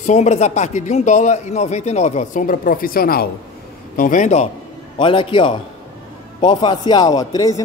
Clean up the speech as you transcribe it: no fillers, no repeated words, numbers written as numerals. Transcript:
Sombras a partir de $1,99, ó. Sombra profissional. Estão vendo, ó? Olha aqui, ó. Pó facial, ó.